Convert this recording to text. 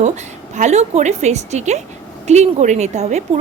ভালো করে ফেসটিকে ক্লিন করে নিতে হবে। পুরো।